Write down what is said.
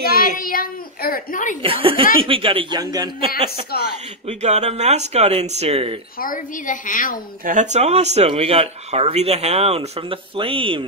Got a young, or not a young gun. We got a young gun. Mascot. We got a mascot insert. Harvey the Hound. That's awesome. We got Harvey the Hound from the Flames.